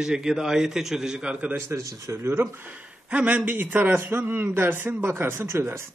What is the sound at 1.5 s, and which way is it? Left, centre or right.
Speech, right.